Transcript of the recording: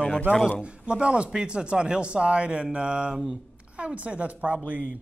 Labella's Pizza, it's on Hillside, and I would say that's probably